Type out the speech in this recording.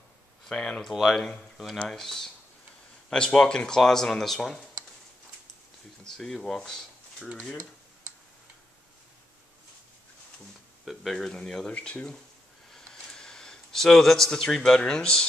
Fan with the lighting, really nice. Nice walk-in closet on this one. You can see it walks through here. A bit bigger than the other two. So that's the three bedrooms.